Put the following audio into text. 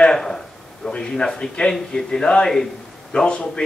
D'origine africaine qui était là et dans son pays.